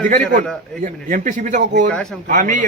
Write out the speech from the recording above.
अधिकारी कोण? विचारायला, एक मिनिट. मी एमपीसीबीचा कोण? काय सांगतो आम्ही. तुम्हाला?